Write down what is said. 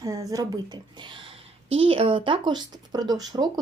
зробити. І також впродовж року.